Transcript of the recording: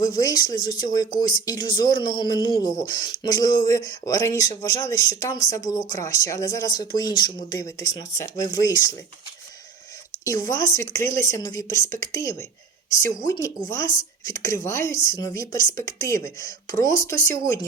Ви вийшли з усього якогось ілюзорного минулого. Можливо, ви раніше вважали, що там все було краще, але зараз ви по-іншому дивитесь на це. Ви вийшли. І у вас відкрилися нові перспективи. Сьогодні у вас відкриваються нові перспективи. Просто сьогодні.